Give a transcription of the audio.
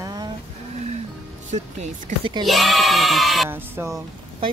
Suitcase kasi kailangan ko talaga siya. So,